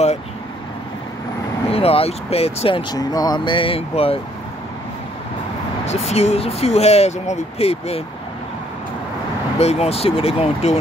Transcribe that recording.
But, you know, I used to pay attention, you know what I mean? But there's a few hairs I'm gonna be peeping. But you're gonna see what they're gonna do.